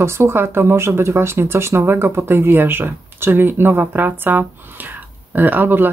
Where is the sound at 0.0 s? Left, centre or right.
Right.